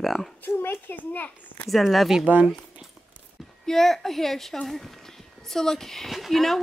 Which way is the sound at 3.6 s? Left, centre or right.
Centre.